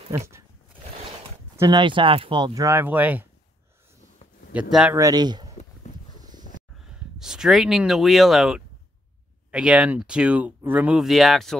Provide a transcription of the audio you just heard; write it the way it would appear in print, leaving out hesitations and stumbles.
It's a nice asphalt driveway. Get that ready. Straightening the wheel out again to remove the axle.